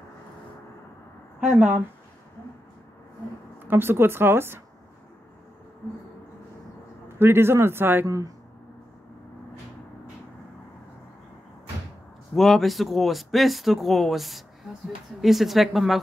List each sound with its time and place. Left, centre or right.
1.4 s speech: centre
3.6 s speech: right
7.2 s speech: right
12.4 s speech: centre